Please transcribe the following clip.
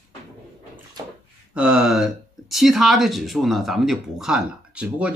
其他的指数呢，咱们就不看了，只不过。